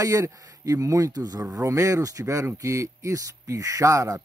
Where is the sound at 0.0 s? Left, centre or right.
Right.